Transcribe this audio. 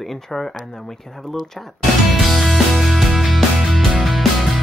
The intro, and then we can have a little chat.